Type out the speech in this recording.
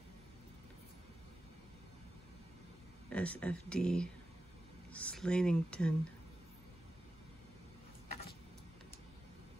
SFD Slatington.